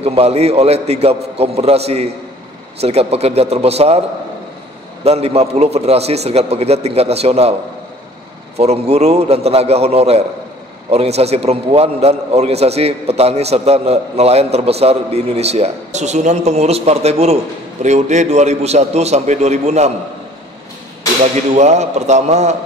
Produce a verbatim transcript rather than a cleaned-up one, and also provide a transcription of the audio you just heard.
Kembali oleh tiga konfederasi Serikat pekerja terbesar dan lima puluh federasi Serikat pekerja tingkat nasional, forum guru dan tenaga honorer, organisasi perempuan dan organisasi petani serta nelayan terbesar di Indonesia. Susunan pengurus Partai Buruh periode dua ribu satu sampai dua ribu enam dibagi dua. Pertama,